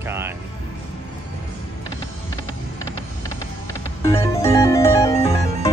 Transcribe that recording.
Kind.